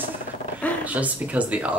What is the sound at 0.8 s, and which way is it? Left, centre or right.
Speech, right.